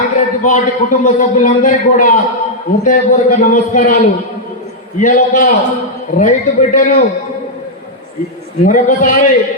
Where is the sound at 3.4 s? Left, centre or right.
Left.